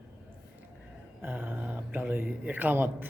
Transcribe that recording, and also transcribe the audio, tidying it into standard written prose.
আপনার ওই একামত।